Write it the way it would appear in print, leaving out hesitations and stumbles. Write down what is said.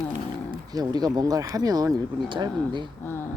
그냥 우리가 뭔가를 하면 1분이 짧은데.